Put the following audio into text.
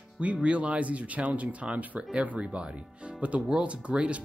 We realize these are challenging times for everybody, but the world's greatest